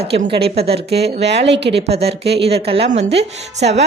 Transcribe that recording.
பாக்கியம் கிடைப்பதற்கு, வேலை கிடைப்பதற்கு, இதற்கெல்லாம் வந்து செவ்வாய்.